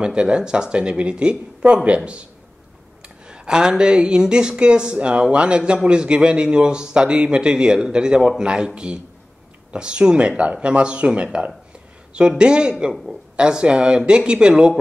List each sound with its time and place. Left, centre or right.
0.0 s a man's voice: centre
3.3 s a woman's voice: centre
12.9 s a woman's voice: centre
13.4 s a man's voice: centre